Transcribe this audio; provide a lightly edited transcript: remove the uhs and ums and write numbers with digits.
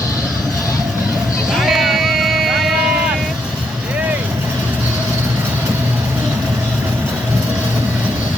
Yay!